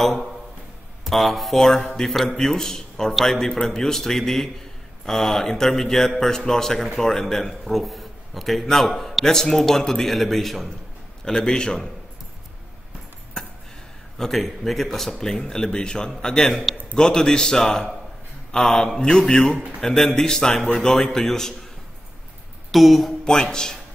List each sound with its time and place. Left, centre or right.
1.0 s a man's voice: centre
11.2 s a man's voice: centre
13.4 s a sound: centre
14.1 s a man's voice: centre
22.7 s speech: centre
23.2 s a man's voice: centre